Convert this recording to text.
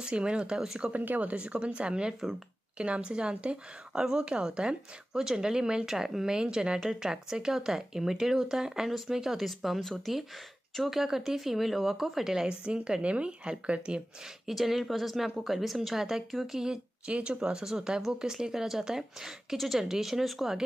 सीमेन होता है उसी को अपन क्या बोलते हैं, उसी को अपन सेमिनल फ्लूइड के नाम से जानते हैं। और वो क्या होता है, वो generally main genital tract से क्या होता है, इमिटेड होता है। एंड उसमें क्या होती है, स्पर्म्स होती है जो क्या करती है, फीमेल ओवा को फर्टिलाइजिंग करने में हेल्प करती है। ये जनरल प्रोसेस में आपको कल भी समझाया था, क्योंकि ये जो प्रोसेस होता है वो किस लिए करा जाता है कि जो जनरेशन है उसको आगे।